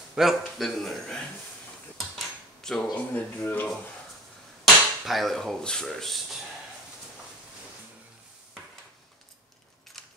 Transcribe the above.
Well, live and learn, right? So I'm going to drill pilot holes first.